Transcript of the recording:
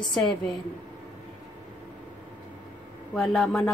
7. Wala man.